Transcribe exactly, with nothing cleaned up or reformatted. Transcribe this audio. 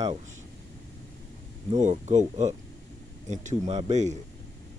House, nor go up into my bed.